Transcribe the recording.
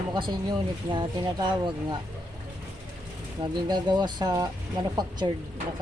Amo kasi unit nga tinatawag nga gigagawas sa manufactured.